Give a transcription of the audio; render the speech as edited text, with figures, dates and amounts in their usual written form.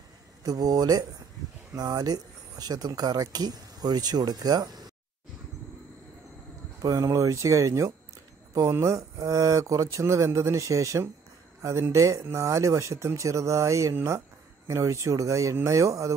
ഇതുപോലെ നാല് വശത്തും കറക്കി ഒഴിച്ചു കൊടുക്കുക. ഇപ്പോൾ നമ്മൾ ഒഴിച്ചു കഴിഞ്ഞു. അപ്പോൾ ഒന്ന് കുറച്ചൊന്ന് വെന്തതിന് ശേഷം അതിന്റെ നാല് വശത്തും ചെറുതായി എണ്ണ ഇങ്ങനെ ഒഴിച്ചു കൊടുക്കുക. എണ്ണയോ.